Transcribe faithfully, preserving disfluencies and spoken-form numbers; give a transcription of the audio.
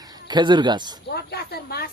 খেজুর গাছ। বট গাছের মাছ।